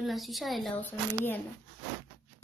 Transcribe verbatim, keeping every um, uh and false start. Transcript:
La silla de la osa mediana.